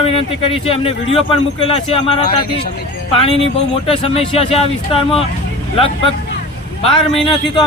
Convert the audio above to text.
વિનંતી કરી છે. એમને વિડીયો પણ મૂકેલા છે. અમારા ત્યાંથી પાણીની બહુ મોટી સમસ્યા છે આ વિસ્તારમાં. લગભગ 12 મહિનાથી તો.